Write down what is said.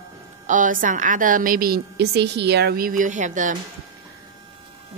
Some other, maybe you see here, we will have the.